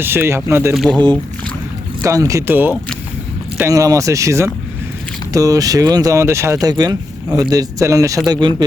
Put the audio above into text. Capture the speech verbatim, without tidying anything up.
সেই আপনাদের বহু কাঙ্ক্ষিত ট্যাংরা মাছের সিজন। তো সে পর্যন্ত আমাদের সাথে থাকবেন, আমাদের চ্যানেলের সাথে থাকবেন।